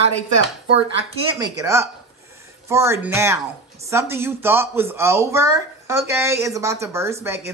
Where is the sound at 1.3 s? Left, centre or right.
Centre.